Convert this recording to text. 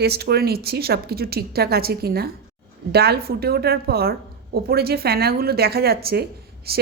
Test করে নিচ্ছি সব কিছু ঠিকঠাক আছে কি না। ডাল ফুটে ওঠার পর ওপরে যে ফেনাগুলো দেখা যাচ্ছে।